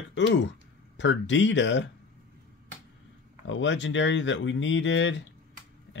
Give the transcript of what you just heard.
Ooh, Perdita. A legendary that we needed.